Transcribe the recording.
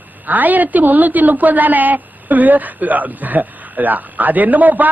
1330 தானே? அது என்னமோப்பா.